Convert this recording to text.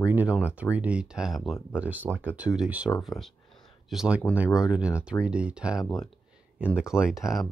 Reading it on a 3D tablet, but it's like a 2D surface. Just like when they wrote it in a 3D tablet in the clay tablet.